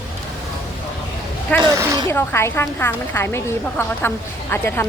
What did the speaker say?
ถ้าโรตีที่เขาขายข้างทางมันขายไม่ดีเพราะเขาทำอาจจะทำ